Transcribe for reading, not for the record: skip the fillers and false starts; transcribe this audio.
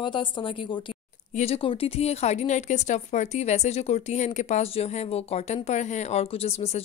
हुआ था इस तरह की कुर्ती। ये जो कुर्ती थी ये खादी नेट के स्टफ़ पर थी। वैसे जो कुर्ती है इनके पास जो है वो कॉटन पर हैं और कुछ इसमें से।